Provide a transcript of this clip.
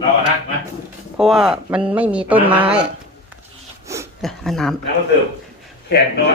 เราอะนะมา เพราะว่ามันไม่มีต้นไม้ เดี๋ยวเอาน้ำ น้ำมาเสิร์ฟแขกน้อย